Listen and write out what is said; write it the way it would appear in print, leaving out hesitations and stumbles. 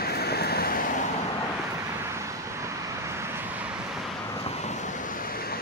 (no speech)